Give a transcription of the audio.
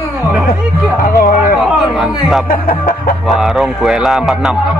Mantap. Warung Bu Ella 46.